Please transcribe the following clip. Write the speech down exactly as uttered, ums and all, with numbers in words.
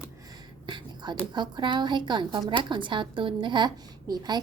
เดี๋ยวขอดูคร่าวๆให้ก่อนความรักของชาวตุลนะคะ มีไพ่